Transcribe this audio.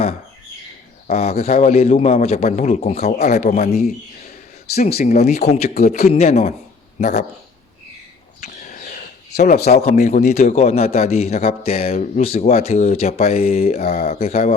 คล้ายๆว่าเรียนรู้มาจากบรรพบุรุษของเขาอะไรประมาณนี้ ซึ่งสิ่งเหล่านี้คงจะเกิดขึ้นแน่นอนนะครับ สำหรับสาวเขมรคนนี้เธอก็หน้าตาดีนะครับ แต่รู้สึกว่าเธอจะไป คล้ายๆว่า